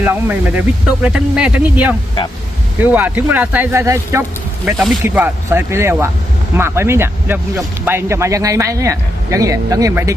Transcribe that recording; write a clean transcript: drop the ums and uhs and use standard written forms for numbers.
เราไม่ได้วิตกเลยทั้งแม่ทั้งนิดเดียว ครับ คือว่าถึงเวลาใส่ใส่ใส่จบไม่ต้องไม่คิดว่าใส่ไปแล้วอะมากไปไหมเนี่ยแล้วใบมันจะมายังไงไหมเนี่ยอย่างเงี้ยอย่างเงี้ยไม่ได้